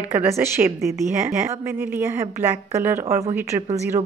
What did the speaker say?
Colour से shape दे दी है। अब मैंने लिया है ब्लैक कलर और वही 000।